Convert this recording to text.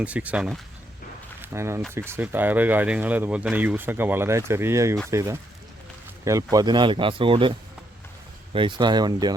6 ആണ്. 916 ടയറ് കാര്യങ്ങൾ, അതുപോലെ തന്നെ യൂസൊക്കെ വളരെ ചെറിയ യൂസ് ചെയ്ത KL 14 Kasaragod രജിസ്റ്ററായ വണ്ടിയാണ്.